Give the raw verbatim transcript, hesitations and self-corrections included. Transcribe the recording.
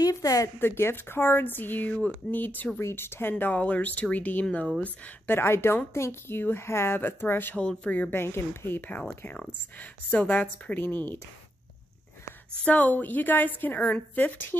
Believe that the gift cards, you need to reach ten dollars to redeem those, but I don't think you have a threshold for your bank and PayPal accounts. So that's pretty neat. So you guys can earn fifteen.